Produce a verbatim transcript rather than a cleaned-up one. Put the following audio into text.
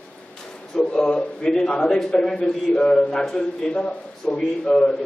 So uh, we did another experiment with the uh, natural data. So we uh,